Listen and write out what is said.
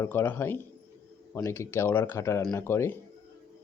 করা হয়। অনেকে কেওড়ার খাটা রান্না করে।